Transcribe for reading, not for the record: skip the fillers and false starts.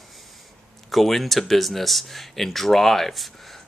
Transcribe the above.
Go into business and drive.